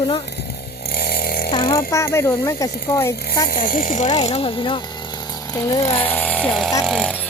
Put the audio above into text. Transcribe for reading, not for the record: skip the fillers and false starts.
เนาะ ถ้าเฮาปะไปโดนมันก็สิก้อยตัดก็คือสิบ่ได้เนาะพ่อพี่น้อง จังเลยว่าเสี่ยวตัดนี่